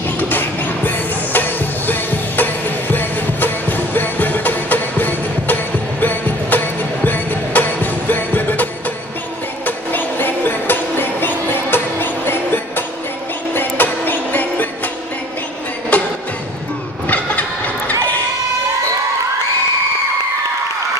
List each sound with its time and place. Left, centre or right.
0.2 s music: left
9.7 s music: left
15.9 s music: left
17.1 s a sound: left